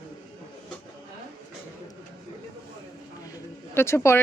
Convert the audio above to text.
এটা হচ্ছে পরের।